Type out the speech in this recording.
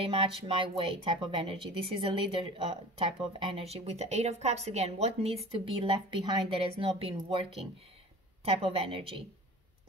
Much my way type of energy. This is a leader type of energy. With the Eight of Cups, again, what needs to be left behind that has not been working type of energy.